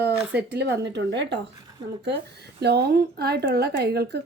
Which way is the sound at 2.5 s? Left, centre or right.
Right.